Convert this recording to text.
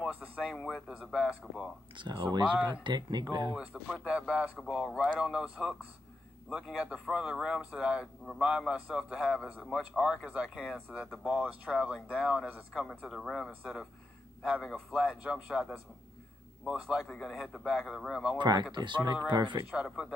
Almost the same width as a basketball. It's always about technique. Goal is to put that basketball right on those hooks, looking at the front of the rim so that I remind myself to have as much arc as I can so that the ball is traveling down as it's coming to the rim instead of having a flat jump shot that's most likely going to hit the back of the rim. I want to look at the front of the rim and just try to put